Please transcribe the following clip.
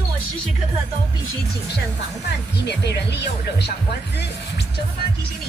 我时时刻刻都必须谨慎防范，以免被人利用惹上官司。988提醒你。